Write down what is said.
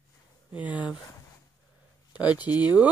We have Tartu.